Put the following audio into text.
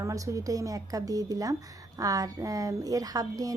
Normal সুজিটাই আমি 1 cup দিয়ে দিলাম। আর এর হাফ নিয়ে।